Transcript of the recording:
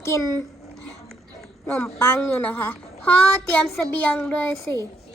กิน ขนมปังอยู่นะคะ พ่อเตรียมเสบียงด้วยสิ